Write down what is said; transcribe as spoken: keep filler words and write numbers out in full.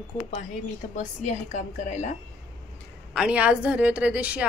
खूप आहे. मी इथं बसली आहे काम करायला. आणि आज धनत्रयोदशी.